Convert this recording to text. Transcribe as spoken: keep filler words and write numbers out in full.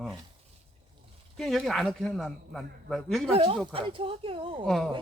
어. 그냥 여기는 안 하기는 난, 난 말고 여기만 저요? 지도 거라. 아니 저 할게요. 어.